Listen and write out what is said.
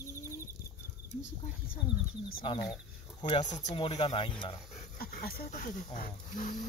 難しそうな気がする。増やすつもりがないんなら。あ、そういうことですか。うん。